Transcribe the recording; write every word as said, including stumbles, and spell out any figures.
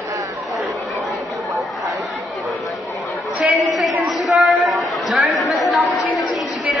Ten seconds to go. Don't miss an opportunity to get